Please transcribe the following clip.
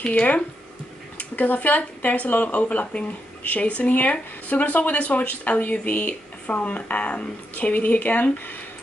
Here, because I feel like there's a lot of overlapping shades in here. So I'm gonna start with this one, which is LUV from KVD again.